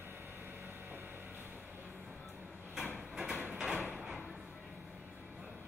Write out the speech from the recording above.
(no speech)